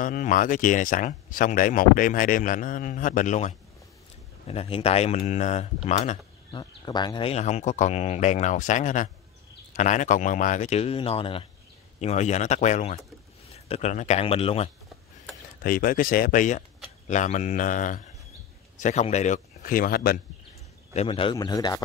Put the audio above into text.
Mở cái chìa này sẵn, xong để một đêm hai đêm là nó hết bình luôn rồi. Đây nè, hiện tại mình mở nè. Đó, các bạn thấy là không có còn đèn nào sáng hết ha. Hồi nãy nó còn mờ mờ cái chữ no này nè, nhưng mà bây giờ nó tắt queo luôn rồi, tức là nó cạn bình luôn rồi. Thì với cái xe FI á là mình sẽ không đề được khi mà hết bình. Để mình thử đạp.